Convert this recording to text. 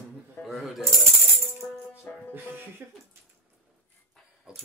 Or Hodera. Sorry.